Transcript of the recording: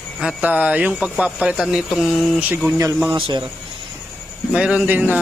At yung pagpapalitan nitong sigunyal mga sir, mayroon din na.